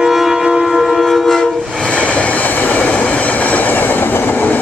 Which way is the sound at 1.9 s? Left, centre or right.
Left.